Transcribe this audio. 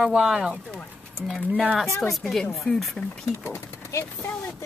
Wild. And they're not supposed to be getting food from people. It fell at the